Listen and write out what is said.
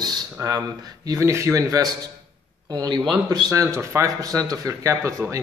Even if you invest only 1% or 5% of your capital.